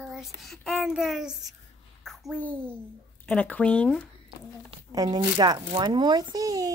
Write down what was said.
And there's queen. And a queen. And then you got one more thing.